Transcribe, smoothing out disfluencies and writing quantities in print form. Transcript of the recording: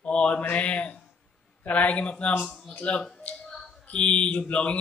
और मैंने करा है कि मैं अपना मतलब कि जो ब्लॉगिंग।